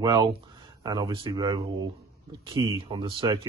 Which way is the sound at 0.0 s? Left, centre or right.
Centre.